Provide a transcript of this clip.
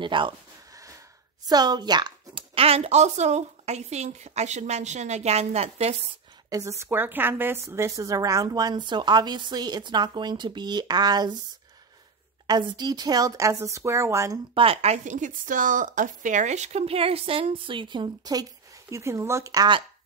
It out. So yeah, and also I think I should mention again that this is a square canvas, this is a round one, so obviously it's not going to be as detailed as a square one, but I think it's still a fairish comparison, so you can look at